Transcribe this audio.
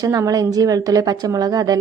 നമ്മൾ ഇഞ്ചി, വെളുത്തുള്ളി, പച്ചമുളക് അതെല്ലാം.